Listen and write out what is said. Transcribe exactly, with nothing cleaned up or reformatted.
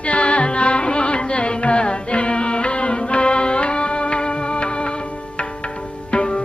செய்வதென்றோ.